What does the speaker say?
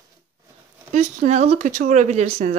Üstüne ılık ütü vurabilirsiniz.